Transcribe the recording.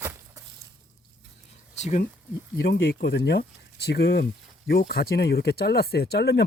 지금 이런 게 있거든요. 지금 요 가지는 이렇게 잘랐어요. 자르면.